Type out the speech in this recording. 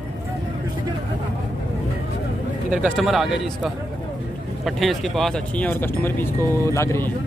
इधर कस्टमर आ गया जी इसका, पट्ठे इसके पास अच्छी हैं और कस्टमर भी इसको लग रहे हैं।